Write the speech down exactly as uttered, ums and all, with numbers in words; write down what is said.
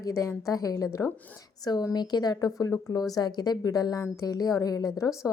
ಆಗಿದೆ ಅಂತ ಹೇಳಿದ್ರು. So Mekedatu full close ಆಗಿದೆ, ಬಿಡಲ್ಲ ಅಂಥೇಳಿ ಅವ್ರು ಹೇಳಿದ್ರು. ಸೊ.